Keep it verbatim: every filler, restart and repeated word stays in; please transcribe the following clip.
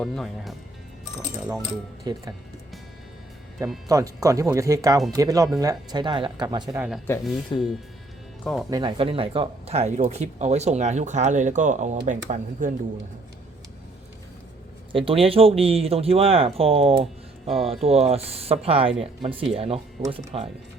หน่อยนะครับ ก็เดี๋ยวลองดู test กัน แต่ตอนก่อนที่ผมจะ test กาวผม test ไปรอบนึงแล้วใช้ได้แล้วกลับมาใช้ได้แล้ว แต่อันนี้คือ ก็ไหนๆก็ไหนๆก็ถ่ายวิดีโอคลิปเอาไว้ส่งงานให้ลูกค้าเลยแล้วก็เอามาแบ่งปันเพื่อนๆดูนะครับ เป็นตัวนี้โชคดีตรงที่ว่าพอเออตัว supply เนี่ยมันเสียเนาะ power supply เนี่ย